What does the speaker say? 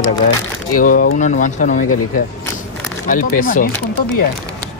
लगा है ये 1.99 का लिखा है अल पेसो। भी है।